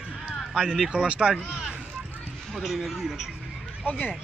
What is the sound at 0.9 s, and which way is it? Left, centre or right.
Speech, right.